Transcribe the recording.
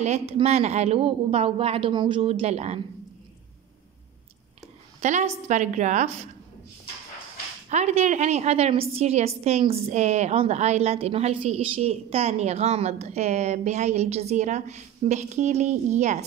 ما نقلوه وبعده موجود للآن. The last paragraph. Are there any other mysterious things on the island؟ إنه هل في إشي تاني غامض بهاي الجزيرة؟ بيحكي لي yes.